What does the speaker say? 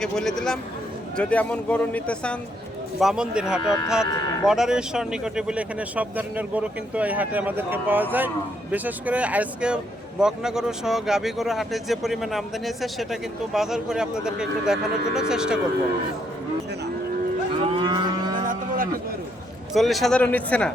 বলে দিলাম, যদি এমন গরু নিতে চান বামন্দির হাট অর্থাৎ বর্ডারের সন্নিকটে বলে এখানে সব ধরনের গরু কিন্তু এই হাটে আমাদেরকে পাওয়া যায়। বিশেষ করে আজকে বকনা গরু সহ গাভী গরু হাটে যে পরিমাণ আমদানি হয়েছে সেটা কিন্তু বাজার করে আপনাদেরকে একটু দেখানোর জন্য চেষ্টা করব। 40,000ও নিচ্ছে না।